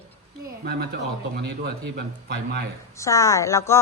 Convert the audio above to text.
เนี่ย ไม่มันจะออกตรงอันนี้ด้วยที่มันไฟไหม้อะ ใช่ แล้วก็